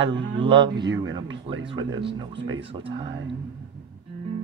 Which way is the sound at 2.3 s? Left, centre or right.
Right.